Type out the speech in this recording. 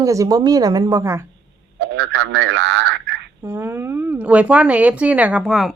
ก็สิบ่มีแล้วแม่นบ่ค่ะ เออ ทำได้ล่ะ อวยพรให้เอฟซีหน่อยค่ะพ่อ